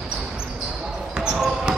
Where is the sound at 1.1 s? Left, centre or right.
Centre.